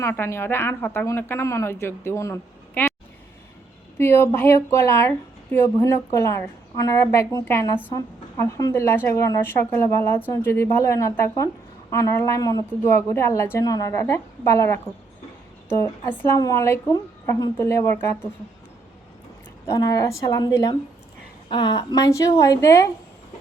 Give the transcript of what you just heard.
ন টানিয়রে আঁর হতাগুন এক্কানা মনোযোগ দি উনন। কেন? প্রিয় ভাই অক্কল আর প্রিয় বইন অক্কল আর, অনারা বেগ্গুন কেন আছন? আলহামদুলিল্লাহ, আশা গরি অনারা সকলে ভালা আছন। যদি ভালা ন থাকন, অনারার লাই মনত্তু দোয়া গরি, আল্লাহ যেন অনারারে ভালা রাখুক। তো আসসালামু আলাইকুম রহমতুল্লাহি বরকাতুহু। তো অনারারে সালাম দিলাম। মাইনষে হয় দে